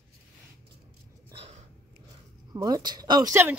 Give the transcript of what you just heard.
What? Oh, 7.